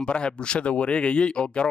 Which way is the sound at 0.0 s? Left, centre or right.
Centre.